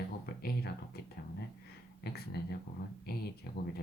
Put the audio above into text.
제곱을 a라 뒀기 때문에 x 4제곱은 a제곱이.